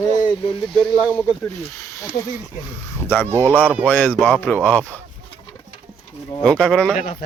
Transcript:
এই লল্লির দড়ি লাগা মুখে তুলি। যা গলার ভয়েস, বাপ রে বাপ, ওঙ্কা করে না।